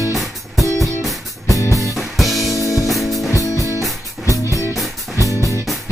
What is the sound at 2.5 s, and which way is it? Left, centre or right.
Music, left.